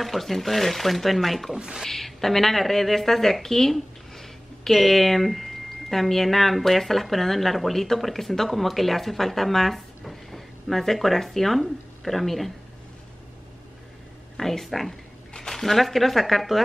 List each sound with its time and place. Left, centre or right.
0.0 s speech: centre
1.5 s speech: right
1.9 s a woman's voice: centre
14.3 s speech: centre